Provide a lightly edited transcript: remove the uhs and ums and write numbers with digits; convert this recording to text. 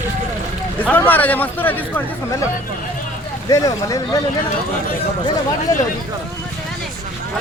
తీసుకోండి మహారాజా, మస్తు తీసుకోండి, తీసుకోండి. మెల్ల. లేలేవు, లేదు లేదు లేదు లేదు, వాటి లేదు.